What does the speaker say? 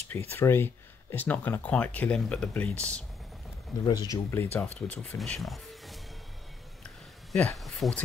SP3. It's not going to quite kill him, but the bleeds, the residual bleeds afterwards will finish him off. Yeah, 14